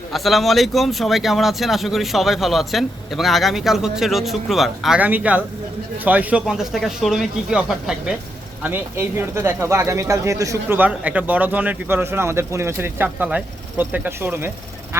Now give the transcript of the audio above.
আসসালামু আলাইকুম, সবাই কেমন আছেন? আশা করি সবাই ভালো আছেন। এবং আগামীকাল হচ্ছে রোজ শুক্রবার। আগামীকাল 650 টাকার শোরুমে কী কী অফার থাকবে আমি এই ভিডিওতে দেখাবো। আগামীকাল যেহেতু শুক্রবার, একটা বড় ধরনের প্রিপারেশন আমাদের পূর্ণিমা শাড়ির চারতলায় প্রত্যেকটা শোরুমে।